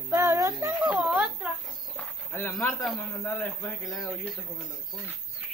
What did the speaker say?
Pero yo tengo otra. A la Marta vamos a mandarla después de que le haga hoyitos con el arpón.